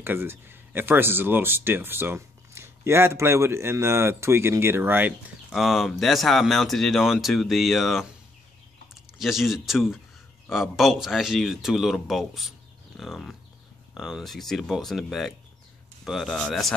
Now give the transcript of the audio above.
Because at first it's a little stiff, so you have to play with it and tweak it and get it right. That's how I mounted it onto the, just use it two bolts. I actually used two little bolts. I don't know if you can see the bolts in the back, but that's how.